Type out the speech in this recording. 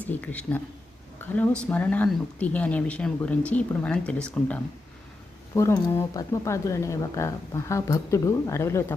శ్రీకృష్ణ. కలౌ స్మరణాన్ముక్తి అనే విషయం గురించి ఇప్పుడు మనం తెలుసుకుంటాము. పూర్వము పద్మపాదుడు అనే ఒక మహాభక్తుడు అడవిలో.